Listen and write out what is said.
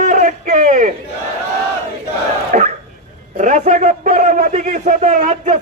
ಸರ್ಕಾರಕ್ಕೆ ರಸಗೊಬ್ಬರ ಒದಗಿಸದ ರಾಜ್ಯ.